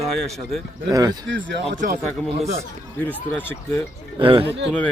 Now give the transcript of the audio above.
Daha yaşadı. Evet. Ampute takımımız bir üst tura çıktı. Evet. Mutluluğunu.